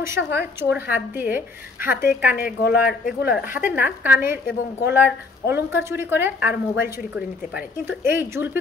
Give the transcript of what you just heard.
সমস্যা হয়, চোর হাত দিয়ে হাতে, কানের, গলার, এগুলার, হাতের না, কানের এবং গলার অলংকার চুরি করে আর মোবাইল চুরি করে নিতে পারে। কিন্তু এই জুলফি।